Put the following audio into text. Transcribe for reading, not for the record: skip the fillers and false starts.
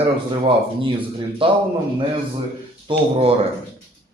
Розривав ні з Грінтауном, ні з ТОВ «Роарен».